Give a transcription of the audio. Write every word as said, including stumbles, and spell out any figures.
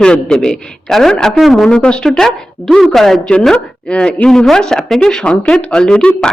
ফেরত দেবে, কারণ আপনার মনোকষ্টটা দূর করার জন্য ইউনিভার্স আপনাকে সংকেত অলরেডি।